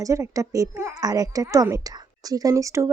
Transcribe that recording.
গাজর, একটা পেঁপে আর একটা tomato. Chicken stew.